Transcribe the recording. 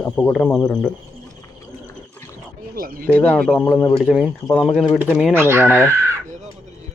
അപ്പുക്കുട്ടൻ വന്നിട്ടുണ്ട്. അപ്പോൾ ഇതാണ് കേട്ടോ നമ്മളിന്ന് പിടിച്ച മീൻ. അപ്പോൾ നമുക്കിന്ന് പിടിച്ച മീനൊന്ന് കാണാവേ.